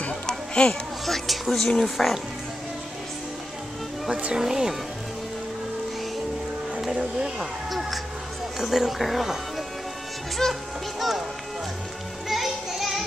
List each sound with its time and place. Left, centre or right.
0.3 s music: left
1.0 s speech: centre
4.4 s speech: centre
7.3 s speech: centre
10.4 s speech: centre
11.0 s speech: centre
12.3 s music: centre